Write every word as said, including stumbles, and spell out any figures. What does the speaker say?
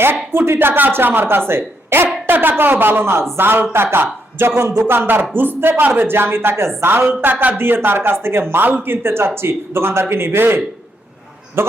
এক কোটি টাকা আছে আমার কাছে, একটা টাকাও ভালো না, জাল টাকা। যখন দোকানদার বুঝতে পারবে যে আমি তাকে জাল টাকা দিয়ে তার কাছ থেকে মাল কিনতে চাচ্ছি, দোকানদার কি নিবে?